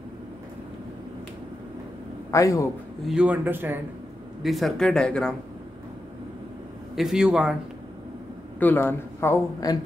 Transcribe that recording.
I hope you understand the circuit diagram. If you want to learn how